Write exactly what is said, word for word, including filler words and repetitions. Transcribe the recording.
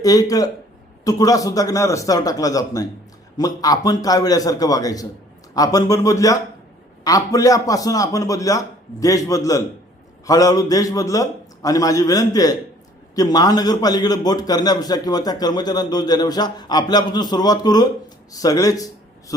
एक तुकडा सुद्धा नाही रस्त्यावर टाकला जात नाही. मग आपण काय वेड्यासारखं वागायचं? आपण पण बदल्या, आपल्यापासून आपण बदल्या, देश बदलल, हळूहळू देश बदलल. आणि माझी विनंती आहे की महानगरपालिकेकडे बोट करण्यापेक्षा किंवा त्या कर्मचाऱ्यांना दोष देण्यापेक्षा आपल्यापासून सुरुवात करू सगळेच.